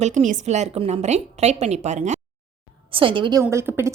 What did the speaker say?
உங்களுக்கும் யூஸ்ஃபுல்லாக இருக்கும் நம்புகிறேன். ட்ரை பண்ணி பாருங்கள். ஸோ இந்த வீடியோ உங்களுக்கு பிடிச்சி